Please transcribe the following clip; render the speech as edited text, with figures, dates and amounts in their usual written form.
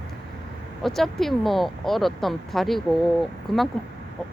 어차피 뭐 얼었던 발이고 그만큼.